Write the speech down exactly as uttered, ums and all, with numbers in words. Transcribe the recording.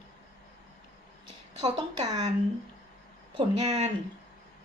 เขาต้องการ ผลงาน